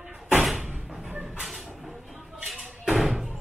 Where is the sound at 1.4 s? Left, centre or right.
Centre.